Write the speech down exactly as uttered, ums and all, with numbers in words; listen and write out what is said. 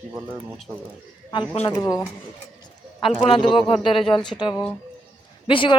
কি বলে মুছবে। আলপনা দেবো, আলপনা দেবো, ঘর দরে জল ছিটাবো বেশি করে।